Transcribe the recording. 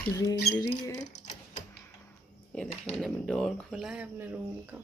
Greenery है। ये देखिए मैंने डोर खोला है अपने रूम का।